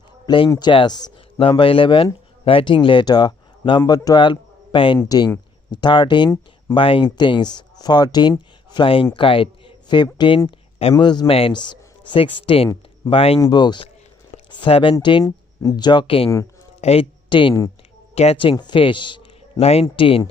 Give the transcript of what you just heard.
Playing chess. Number 11, writing letter. Number 12, painting. 13, buying things. 14, flying kite. 15, amusements. 16, buying books. 17, jogging. 18, catching fish. 19.